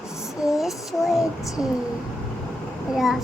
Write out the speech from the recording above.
শেষ হয়েছে।